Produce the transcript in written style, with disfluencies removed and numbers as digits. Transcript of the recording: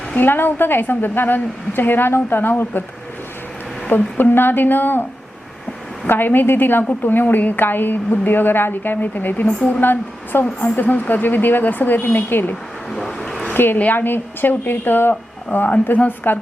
तिला नव्हतं काही समजत, कारण चेहरा नव्हता ना ओळखत. पण पुन्हा तिनं काय माहिती तिला कुठून एवढी काय बुद्धी वगैरे आली काय माहिती नाही, तिनं पूर्ण अंत्यसंस्कारचे विधी वगैरे सगळे तिने केले आणि शेवटी तिथं अंत्यसंस्कार.